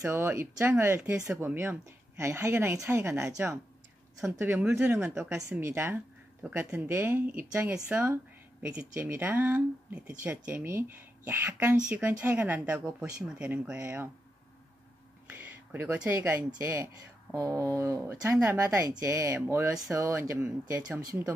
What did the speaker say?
그래서 입장을 대서 보면 확연하게 차이가 나죠. 손톱에 물드는 건 똑같습니다. 똑같은데 입장에서 매직잼이랑 레티치아 잼이 약간씩은 차이가 난다고 보시면 되는 거예요. 그리고 저희가 이제 장날마다 이제 모여서 이제 점심도.